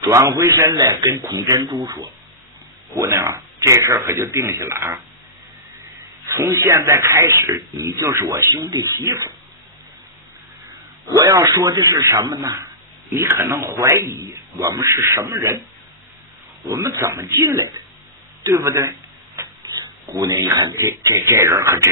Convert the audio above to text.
转回身来跟孔珍珠说：“姑娘，这事儿可就定下了啊！从现在开始，你就是我兄弟媳妇。我要说的是什么呢？你可能怀疑我们是什么人，我们怎么进来的，对不对？”姑娘一看，这人可真。